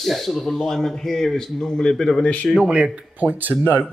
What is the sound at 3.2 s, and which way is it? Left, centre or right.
Speech, right.